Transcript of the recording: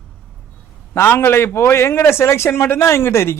நாங்களே போய் எங்கட செலெக்ஷன் மட்டும்தான் எங்கிட்ட இருக்கு.